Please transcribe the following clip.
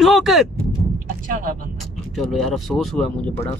होकर। अच्छा था बंदा। चलो यार, अफसोस हुआ मुझे बड़ा।